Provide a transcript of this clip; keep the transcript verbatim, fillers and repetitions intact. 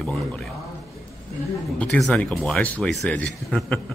먹는 거래요. 무태에서 사니까 뭐 알 수가 있어야지.